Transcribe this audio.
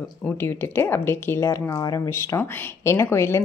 ஊட்டி விட்டுட்டு அப்படியே கீழே இறங்க ஆரம்பிச்சிட்டோம். என்ன கோயிலுன்னு